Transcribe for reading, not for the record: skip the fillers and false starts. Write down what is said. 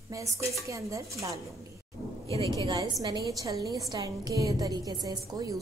मैं इसको इसके अंदर डाल लूँगी। ये देखिए गाइस, मैंने ये छलनी स्टैंड के तरीके से इसको यूज़।